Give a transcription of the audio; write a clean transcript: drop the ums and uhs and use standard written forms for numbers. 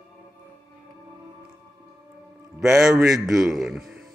Very good.